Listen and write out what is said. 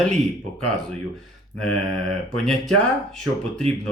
Показую поняття, що потрібно.